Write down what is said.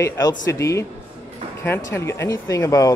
LCD. Can't tell you anything about